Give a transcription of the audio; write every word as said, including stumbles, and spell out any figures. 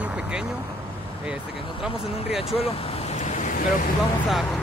Pequeño, este, que encontramos en un riachuelo, pero pues vamos a